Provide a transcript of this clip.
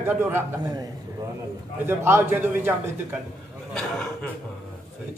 گڏ رهندا آهن. هتي ڀاء چئي ٿو وچان ڀت ڪڍ.